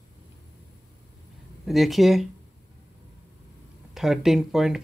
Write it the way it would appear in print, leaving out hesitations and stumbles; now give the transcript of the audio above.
देखिए 13.